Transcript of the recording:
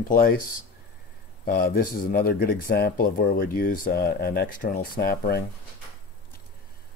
Place. This is another good example of where we'd use an external snap ring.